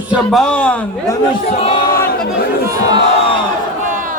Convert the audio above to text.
धनुष्यबाण, धनुष्यबाण, धनुष्यबाण.